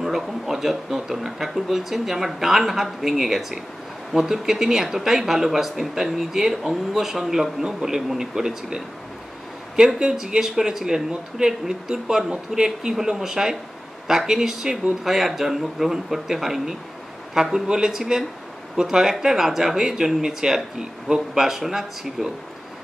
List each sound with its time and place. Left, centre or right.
0.0 s a man's voice: centre